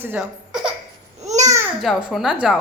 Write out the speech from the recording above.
যাও যাও সোনা যাও।